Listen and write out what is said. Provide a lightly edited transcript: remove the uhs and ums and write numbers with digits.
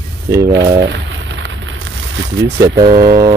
Thì và chỉ sẽ to.